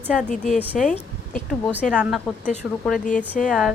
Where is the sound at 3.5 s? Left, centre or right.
Centre.